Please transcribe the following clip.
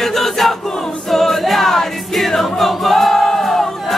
E alguns olhares que não vão voltar.